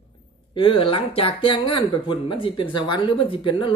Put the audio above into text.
หลังจากแต่งงานไปพุ้น มันสิเป็นสวรรค์หรือมันสิเป็นนร